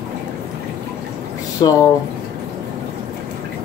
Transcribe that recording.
So.